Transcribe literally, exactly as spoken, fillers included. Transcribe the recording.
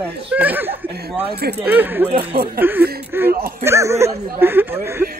That shit and ride the damn wave. Put all your weight on your back foot.